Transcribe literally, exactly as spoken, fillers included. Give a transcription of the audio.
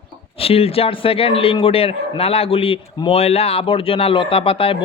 Silchar second link রোডের নালাগুলি ময়লা আবর্জনা লতাপাতায়।